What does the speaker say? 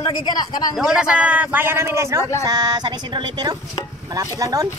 Doon na sa bayan namin guys, no? Sa San Isidro Leyte, no? Malapit lang doon.